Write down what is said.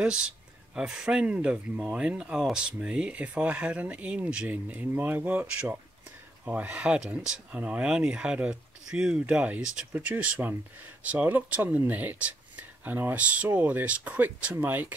A friend of mine asked me if I had an engine in my workshop. I hadn't, and I only had a few days to produce one. So I looked on the net and I saw this quick to make.